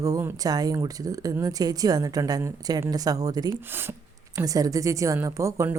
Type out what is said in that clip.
ചായയും കുടിച്ചത്. ഇന്ന് ചേച്ചി വന്നിട്ടുണ്ടായിരുന്നു, ചേട്ടന്റെ സഹോദരി സരിത ചേച്ചി വന്നപ്പോൾ.